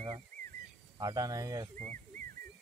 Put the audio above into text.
आटा नहीं है इसको।